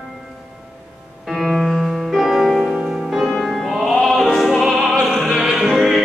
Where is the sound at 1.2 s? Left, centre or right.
Centre.